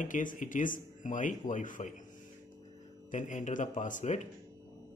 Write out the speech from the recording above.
Case it is my Wi-Fi. Then enter the password.